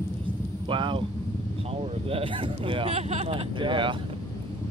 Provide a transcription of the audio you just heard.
Wow. Power of that. Yeah. My God. Yeah.